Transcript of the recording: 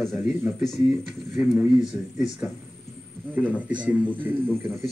Azali napesi ve Moïse Eska tela, napesi ye mbote. Donc napesi.